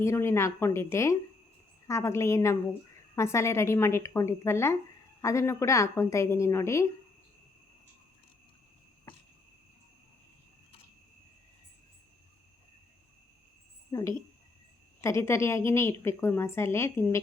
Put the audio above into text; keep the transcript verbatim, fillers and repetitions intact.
ಈರುಳ್ಳಿನ ಹಾಕ್ಕೊಂಡಿದ್ದೆ. ಆವಾಗಲೇ ಏನು ನಾವು ಮಸಾಲೆ ರೆಡಿ ಮಾಡಿ ಇಟ್ಕೊಂಡಿದ್ವಲ್ಲ, ಅದನ್ನು ಕೂಡ ಹಾಕ್ಕೊತಾ ಇದ್ದೀನಿ ನೋಡಿ. ನೋಡಿ, ತರಿ ತರಿಯಾಗಿಯೇ ಇರಬೇಕು ಮಸಾಲೆ ತಿನ್ಬೇಕು.